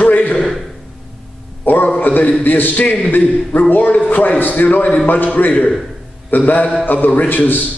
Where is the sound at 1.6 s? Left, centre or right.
Left.